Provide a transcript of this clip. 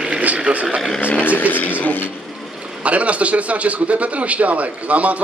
Vysvětlil jsem taky specifický zvuk. A jdeme na 166, to je Petr Hošťálek, známá.